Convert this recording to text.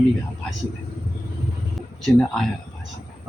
မိတာဘာရှိလဲ။ကျင်တဲ့အားရတာဘာရှိလဲ။